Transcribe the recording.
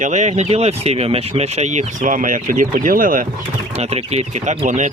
Але я їх не ділив сім'ями, ми ще їх з вами як тоді поділили на три клітки, так вони.